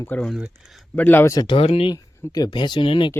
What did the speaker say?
કરવાનું હોય. બદલાવે છે ઢોરની કે ભેંસુને ને કે.